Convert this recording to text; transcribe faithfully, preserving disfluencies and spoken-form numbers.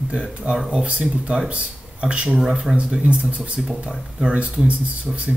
that are of simple types actually reference the instance of simple type. There is two instances of simple.